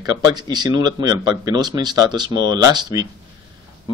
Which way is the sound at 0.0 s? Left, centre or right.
Centre.